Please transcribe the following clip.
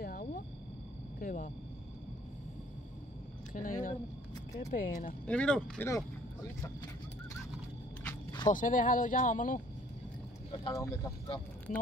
De agua? ¿Qué va? Qué nena. Qué pena. Mira, míralo, míralo. Ahí está. José, déjalo ya, vámonos. ¿Dónde está su casa? No.